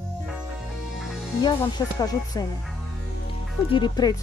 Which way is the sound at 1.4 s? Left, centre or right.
Centre.